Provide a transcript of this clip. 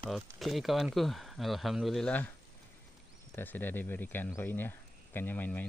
Oke kawanku, alhamdulillah kita sudah diberikan poin ya. Ikannya main-main.